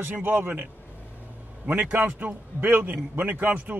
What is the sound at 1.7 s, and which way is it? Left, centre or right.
A man's voice, right.